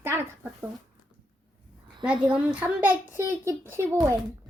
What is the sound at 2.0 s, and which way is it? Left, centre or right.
A child's voice, centre.